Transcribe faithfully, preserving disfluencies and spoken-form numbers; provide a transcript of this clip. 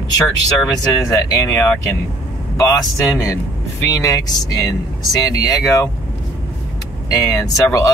Church services at Antioch in Boston, in Phoenix, in San Diego, and several other.